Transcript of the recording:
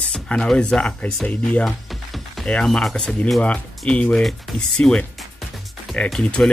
Anaweza akaisaidia ama akasajiliwa iwe isiwe. Kilituele.